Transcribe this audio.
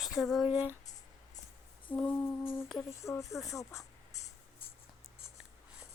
İşte böyle. Bunun gerekiyor sopa.